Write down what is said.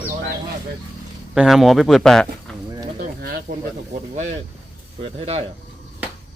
ไปหาหมอไปเปิดปาก มันต้องหาคนไปสะกดไว้เปิดให้ได้อะ